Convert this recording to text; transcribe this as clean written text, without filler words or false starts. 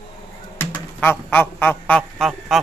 Au, au, au, au, au, au.